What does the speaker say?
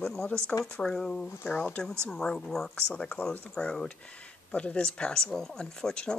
Wouldn't let us go through. They're all doing some road work, so they closed the road, but it is passable. Unfortunately,